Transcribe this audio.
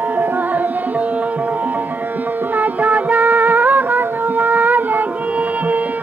मैं।